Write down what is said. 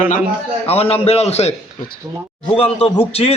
আমার নাম বেলাল শেখ। ভোগান্ত ভুগছি।